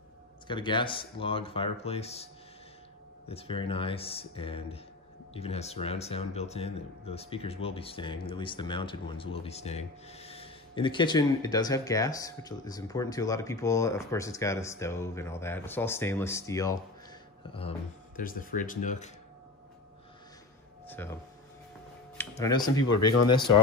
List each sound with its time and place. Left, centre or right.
0.5 s speech: centre
3.3 s speech: left
17.6 s speech: left
20.8 s speech: centre
22.4 s speech: centre
22.8 s speech: left